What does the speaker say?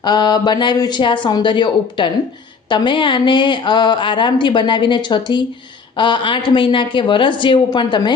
બનાવ્યું છે આ સૌંદર્ય ઉપટન. તમે આને આરામથી બનાવીને 6થી 8 મહિના કે વરસ જેવું પણ તમે.